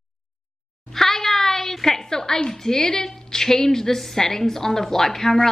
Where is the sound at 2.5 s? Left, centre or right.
Centre.